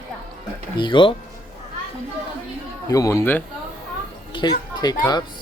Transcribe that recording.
이거? 이거 뭔데? K-cups?